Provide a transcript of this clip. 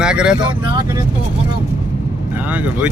નાગ રહેતો. નાગ રહેતો ખરો. હા, કે.